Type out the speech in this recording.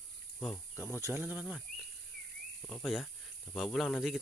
Wow, nggak mau jalan teman-teman. Apa ya? Kita bawa pulang nanti.